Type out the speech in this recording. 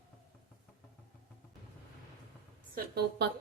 ಸ್ವಲ್ಪ ಉಪ್ಪು.